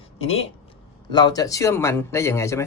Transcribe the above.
ทีนี้ เราจะเชื่อมมันได้ยังไงใช่ไหม